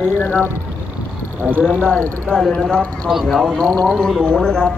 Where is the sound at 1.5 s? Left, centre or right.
Left.